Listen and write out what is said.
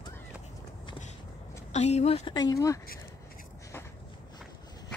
أيوه أيوه.